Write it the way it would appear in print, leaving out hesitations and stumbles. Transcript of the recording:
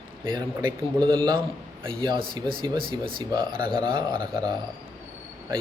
நேரம் கிடைக்கும் பொழுதெல்லாம் ஐயா சிவ சிவ சிவ சிவ அரகரா அரகரா.